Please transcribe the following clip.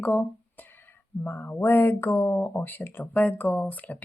Małego, osiedlowego sklepiku.